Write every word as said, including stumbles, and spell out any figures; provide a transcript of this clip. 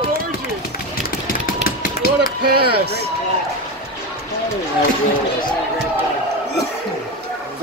Gorgeous. What a pass. Great play. Oh, my goodness. Great play.